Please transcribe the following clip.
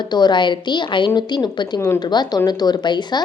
51,533 ரூபா 91 பைசா.